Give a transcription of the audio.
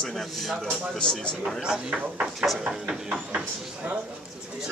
At the end of the season, right? Excited to be.